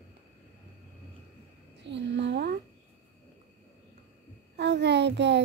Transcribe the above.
More. Okay, there's.